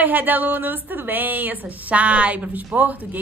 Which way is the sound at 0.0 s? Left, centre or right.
Right.